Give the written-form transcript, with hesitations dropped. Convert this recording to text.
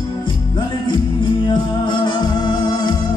La alegría.